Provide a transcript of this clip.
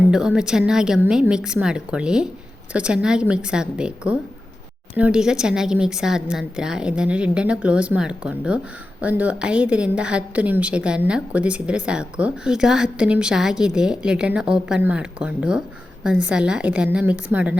ಒಮ್ಮೆ ಚೆನ್ನಾಗಿ ಒಮ್ಮೆ ಮಿಕ್ಸ್ ಮಾಡಿಕೊಳ್ಳಿ. ಸೊ ಚೆನ್ನಾಗಿ ಮಿಕ್ಸ್ ಆಗಬೇಕು. ನೋಡಿ, ಈಗ ಚೆನ್ನಾಗಿ ಮಿಕ್ಸ್ ಆದ ನಂತರ ಇದನ್ನು ಲಿಡ್ಡನ್ನು ಕ್ಲೋಸ್ ಮಾಡಿಕೊಂಡು ಒಂದು 5ರಿಂದ 10 ನಿಮಿಷ ಇದನ್ನು ಕುದಿಸಿದರೆ ಸಾಕು. ಈಗ 10 ನಿಮಿಷ ಆಗಿದೆ. ಲಿಡ್ಡನ್ನು ಓಪನ್ ಮಾಡಿಕೊಂಡು ಒಂದು ಸಲ ಇದನ್ನು ಮಿಕ್ಸ್ ಮಾಡೋಣ.